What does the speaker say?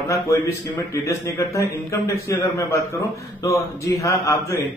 वरना कोई भी स्कीम में टीडीएस नहीं कटता है। इनकम टैक्स की अगर मैं बात करूं तो जी हाँ, आप जो